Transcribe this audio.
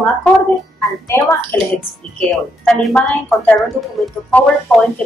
Acorde al tema que les expliqué hoy. También van a encontrar un documento PowerPoint que